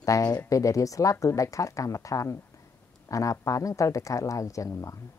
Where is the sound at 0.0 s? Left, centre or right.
Left.